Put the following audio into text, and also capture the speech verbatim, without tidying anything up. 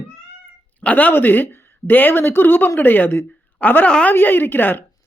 அதாவது தேவனுக்கு ரூபம் கிடையாது, அவர் ஆவியா இருக்கிறார்.